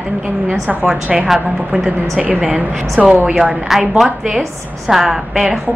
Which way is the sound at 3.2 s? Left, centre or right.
Centre.